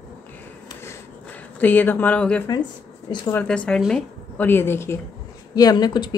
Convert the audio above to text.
तो ये तो हमारा हो गया फ्रेंड्स, इसको करते हैं साइड में। और ये देखिए, ये हमने कुछ।